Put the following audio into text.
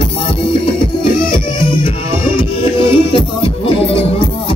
ใหม่ หนาวหรือจะต้องห่มผ้า